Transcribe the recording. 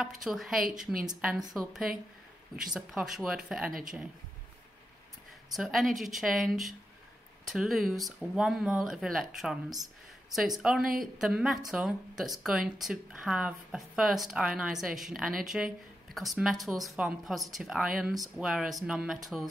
Capital H means enthalpy, which is a posh word for energy. So energy change to lose 1 mole of electrons. So it's only the metal that's going to have a first ionisation energy, because metals form positive ions, whereas non-metals